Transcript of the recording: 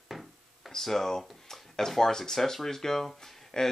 So as far as accessories go, as